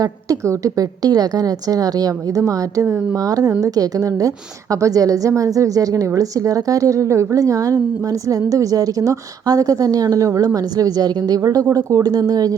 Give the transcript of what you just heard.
തട്ടിക്കൂട്ടി പെട്ടിയിലാക്കാൻ അച്ഛനറിയാം. ഇത് മാറി നിന്ന് കേൾക്കുന്നുണ്ട്. അപ്പോൾ ജലജ മനസ്സിൽ വിചാരിക്കണം, ഇവള് ചില്ലറക്കാരിയല്ലല്ലോ, ഇവള് ഞാൻ മനസ്സിൽ എന്ത് വിചാരിക്കുന്നോ അതൊക്കെ തന്നെയാണല്ലോ ഇവള് മനസ്സിൽ വിചാരിക്കുന്നത്. ഇവളുടെ കൂടെ കൂടി നിന്ന് കഴിഞ്ഞിട്ട്.